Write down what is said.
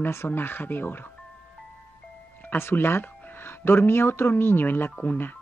Una sonaja de oro. A su lado dormía otro niño en la cuna.